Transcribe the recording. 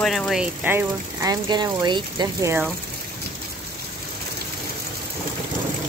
Wanna wait. I'm gonna wait the hill.